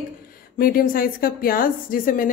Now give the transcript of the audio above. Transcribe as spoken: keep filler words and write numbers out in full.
Medium size का प्याज जिसे मैंने।